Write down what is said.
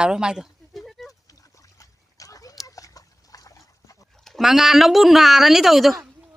ꯌꯥꯔꯣꯏ ꯃꯥꯏꯗꯣ꯫ ꯃꯉꯥꯜ ꯅꯪꯕꯨ ꯅꯥꯔꯅꯤ ꯇꯧꯔꯤꯗꯣ꯫